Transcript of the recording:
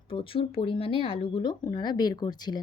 প্রচুর পরিমাণে আলুগুলো ওনারা বের করছিলেন।